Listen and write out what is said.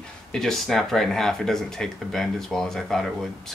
It just snapped right in half. It doesn't take the bend as well as I thought it would.